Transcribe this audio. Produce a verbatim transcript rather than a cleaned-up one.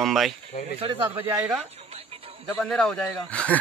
भाई। साढ़े सात बजे आएगा, जब अंधेरा हो जाएगा।